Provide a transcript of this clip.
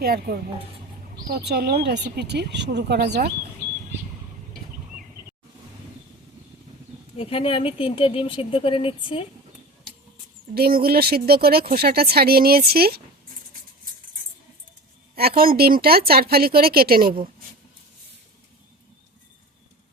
Share করব। তো চলুন রেসিপিটি শুরু করা যাক। এখানে আমি তিনটে ডিম সিদ্ধ করে নিচ্ছি। ডিমগুলো সিদ্ধ করে খোসাটা ছাড়িয়ে নিয়েছি। এখন ডিমটা চার ফালি করে কেটে নেব।